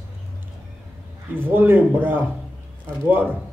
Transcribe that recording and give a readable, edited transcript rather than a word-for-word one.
E vou lembrar agora.